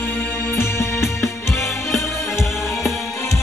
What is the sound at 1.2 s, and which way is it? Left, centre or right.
Music, left.